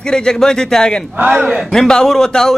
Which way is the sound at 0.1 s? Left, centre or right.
Centre.